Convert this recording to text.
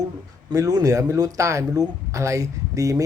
ไม่รู้เหนือไม่รู้ใต้ไม่รู้อะไรดีไม่